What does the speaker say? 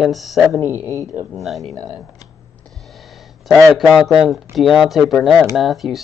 And 78 of 99. Tyler Conklin, Deontay Burnett, Matthew